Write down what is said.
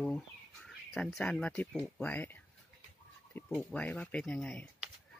สั้นๆว่าที่ปลูกไว้ว่าเป็นยังไง